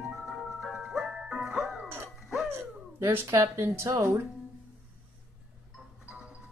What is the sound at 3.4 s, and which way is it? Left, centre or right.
Speech, right.